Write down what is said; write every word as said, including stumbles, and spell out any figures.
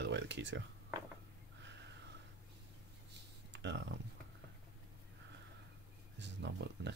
The way the keys go. Um, this is number the next.